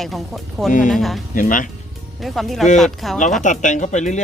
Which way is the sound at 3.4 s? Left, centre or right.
Left.